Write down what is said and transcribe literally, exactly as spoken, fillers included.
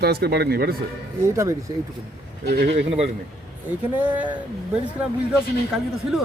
আজকে বাড়েনি, বাড়িছে? এইটা বেরিয়েছে, এইটুকু। এ- এ- এখানে বাড়েনি? এইখানে বেরিয়েছে কিনা বুঝতে পারছি না, কালকে তো ছিল।